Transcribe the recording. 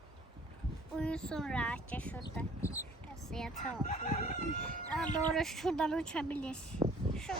Uyusun rahatça şurada. Şurası yatağı olsun. Aa, doğru, şuradan uçabilir. Şu.